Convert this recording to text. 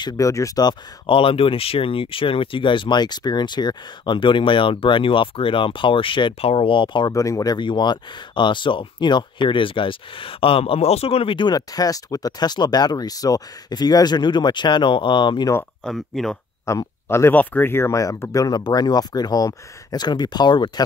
Should build your stuff. All I'm doing is sharing with you guys my experience here on building my own brand new off-grid power shed, power wall, power building, whatever you want. So, you know, here it is, guys. I'm also going to be doing a test with the Tesla batteries. So if you guys are new to my channel, you know, I live off-grid here. I'm building a brand new off-grid home. It's going to be powered with Tesla.